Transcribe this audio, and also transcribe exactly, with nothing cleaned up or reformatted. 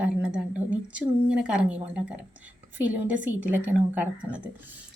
കാരണം ഇതാണ്ടോ, നിച്ചു ഇങ്ങനെ കറങ്ങിക്കൊണ്ടാക്കാരം. ഫിലുവിന്റെ സീറ്റിലൊക്കെയാണ് അവൻ കിടക്കുന്നത്.